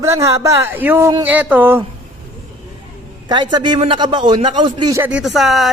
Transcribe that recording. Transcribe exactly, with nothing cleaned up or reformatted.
Sobrang haba. Yung eto, kahit sabihin mo nakabaon, nakausli siya dito sa